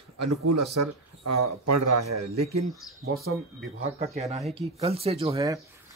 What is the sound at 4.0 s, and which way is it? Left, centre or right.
Speech, centre.